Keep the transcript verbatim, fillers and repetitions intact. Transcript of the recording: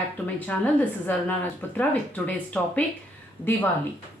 Back to my channel. This is Aruna Rajputra with today's topic, Diwali.